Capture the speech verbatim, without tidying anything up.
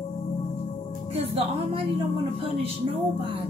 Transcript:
'Cause the Almighty don't want to punish nobody.